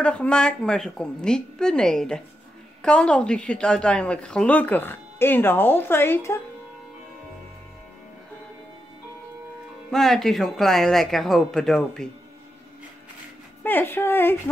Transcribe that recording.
Gemaakt, maar ze komt niet beneden. Kandal die zit uiteindelijk gelukkig in de hal te eten. Maar het is zo'n klein lekker hopedopie. Maar ze heeft